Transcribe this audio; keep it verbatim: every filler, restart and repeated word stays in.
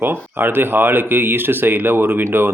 அடுத்து ஹாலுக்கு ஈஸ்ட் சைடில் ஒரு விண்டோ.